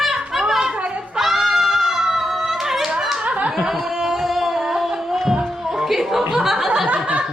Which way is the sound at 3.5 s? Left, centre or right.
Centre.